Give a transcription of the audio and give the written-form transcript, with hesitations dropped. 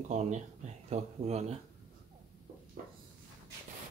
Còn nhé. Đây, thôi không chọn nữa.